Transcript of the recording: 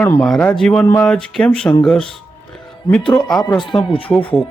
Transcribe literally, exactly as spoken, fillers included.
પણ મારા જીવનમાં જ કેમ સંઘર્ષ? મિત્રો, આ પ્રશ્ન પૂછવો.